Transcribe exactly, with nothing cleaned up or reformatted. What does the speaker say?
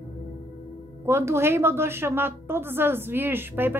Quando o rei mandou chamar todas as virgens para ir para